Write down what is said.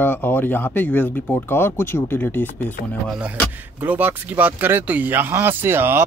और यहाँ पे USB port का और कुछ यूटिलिटी स्पेस होने वाला है। ग्लो बॉक्स की बात करें तो यहाँ से आप